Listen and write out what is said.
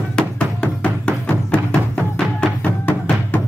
(no speech)